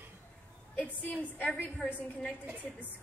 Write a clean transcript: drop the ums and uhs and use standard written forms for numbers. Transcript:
It seems every person connected to the